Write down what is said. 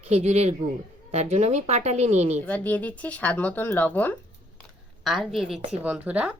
খেজুরের গুড়। তার জন্য আমি পাটালি নিয়ে নিই। এবার দিয়ে দিচ্ছি স্বাদ মতন লবণ, আর দিয়ে দিচ্ছি বন্ধুরা।